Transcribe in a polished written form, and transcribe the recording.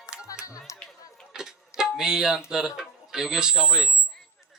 मी यानंतर योगेश कांबळे.